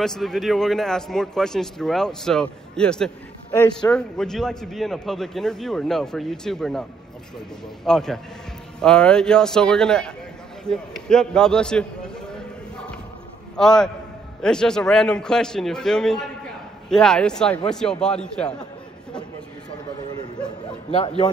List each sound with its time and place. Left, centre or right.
0.0 s a man's voice: centre
3.5 s speech: centre
3.9 s a man's voice: centre
10.6 s a sound: centre
13.6 s a man's voice: centre